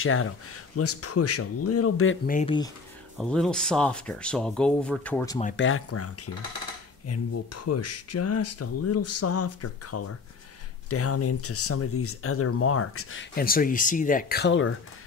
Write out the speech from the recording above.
Shadow. Let's push a little bit, maybe a little softer. So I'll go over towards my background here and we'll push just a little softer color down into some of these other marks. And so you see that color.